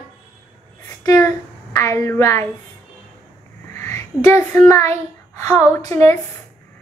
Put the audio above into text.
Still I'll rise. Does my haughtiness